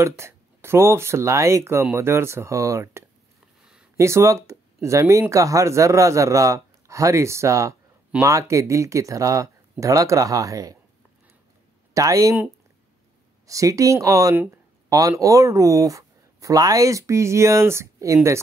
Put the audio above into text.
Earth throbs like a mother's heart. इस वक्त ज़मीन का हर ज़र्रा ज़र्रा, हर हिस्सा माँ के दिल की तरह धड़क रहा है। Time sitting on old roof flies pigeons in the।